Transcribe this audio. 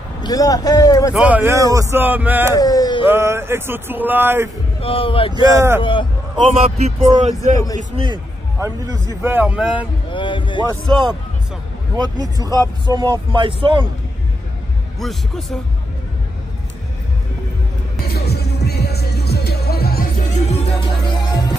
Il est là, hey, what's up? Oh yeah, what's up, man? Hey. XO Tour Life. Oh my God, bro. All my people, yeah, it's me. I'm Lil Uzi Vert, man. Ouais, mec. What's up? You want me to rap some of my song? Ouais, c'est quoi ça?